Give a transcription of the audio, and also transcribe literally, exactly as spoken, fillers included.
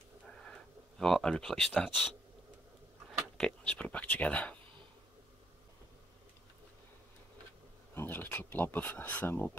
Before I replace that. Okay, let's put it back together. And a little blob of thermal